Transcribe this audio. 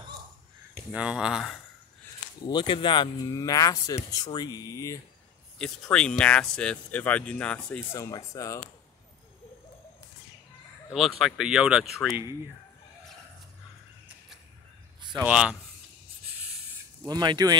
You know, look at that massive tree. It's pretty massive, if I do not say so myself. It looks like the Yoda tree. So, what am I doing?